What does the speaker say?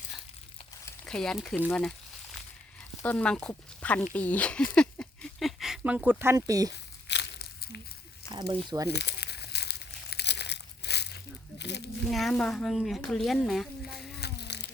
ขยันขึ้นวะนะ ต้นมังคุดพันปี มังคุดพันปี พาเบิ่งสวนอีก งามบ่เบิ่งเนี่ยทุเรียนแหม